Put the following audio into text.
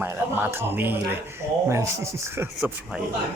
ม่แล้วมาถึงนี่เลยแม่ง เซอร์ไพรส์